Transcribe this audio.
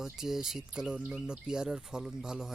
হচ্ছে শীতকালে অন্য অন্য পেয়ারার ফলন ভালো হয়।